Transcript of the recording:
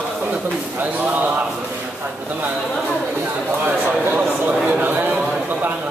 今日都唔使咁啊，咧，嗰班。